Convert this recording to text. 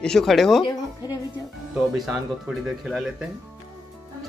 Issue खड़े हो। खड़े हो जाओ। तो अब ईशान को थोड़ी देर खिला लेते हैं।